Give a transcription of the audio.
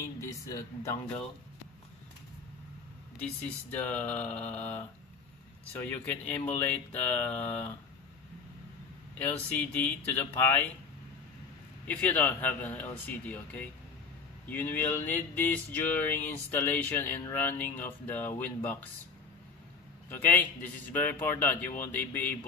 This dongle. This is the, so you can emulate LCD to the Pi if you don't have an LCD, okay? You will need this during installation and running of the Winbox. Okay, this is very important. You won't be able